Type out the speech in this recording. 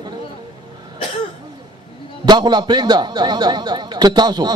دا خو لا پرېږده چې تاسو.